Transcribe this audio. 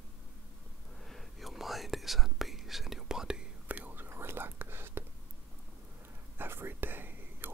Your mind is at peace and your body feels relaxed. Every day your